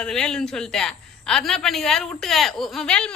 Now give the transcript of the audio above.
வேலுன்னு சொல்லிட்டு. அவர் என்ன பண்ணிக்கிறாரு, விட்டு வேல்.